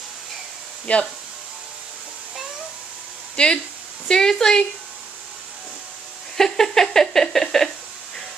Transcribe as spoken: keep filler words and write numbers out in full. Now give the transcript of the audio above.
Yep. Dude, seriously?